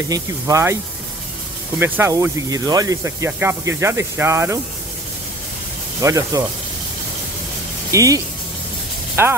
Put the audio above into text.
A gente vai começar hoje, guerreiros. Olha isso aqui, a capa que eles já deixaram. Olha só. E a